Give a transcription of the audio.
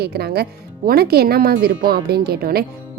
கேட்குறாங்க, உனக்கு என்னம்மா விருப்பம் அப்படின்னு கேட்டோன்னே,